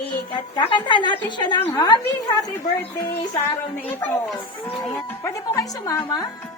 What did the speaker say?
At kakantahan natin siya ng happy, happy birthday sa araw na ito. Ayan. Pwede po kayo sumama?